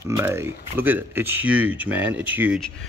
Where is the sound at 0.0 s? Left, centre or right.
Centre.